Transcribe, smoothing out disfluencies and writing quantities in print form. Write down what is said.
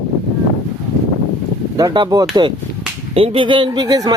ഇതാട്ടാ പോത്ത്. NPK.